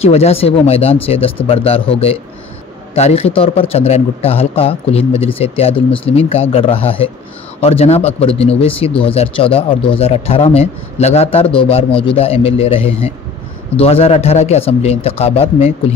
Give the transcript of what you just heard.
की वजह से वो मैदान से दस्तबरदार हो गए। तारीख़ी तौर पर चंद्रायनगुट्टा हल्का कुल हिंद मजलिस इत्तेहादुल मुस्लिमीन का गढ़ रहा है और जनाब अकबरुद्दीन ओवैसी 2014 और 2018 में लगातार दो बार मौजूदा MLA रहे हैं। 2018 के असम्बली इंतखाबात में कुल।